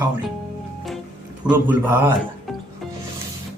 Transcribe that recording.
খাওনি, পুরো ভুলভাল।